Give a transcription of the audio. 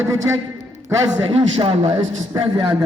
Edecek. Gazze inşallah eskisinden ziyade.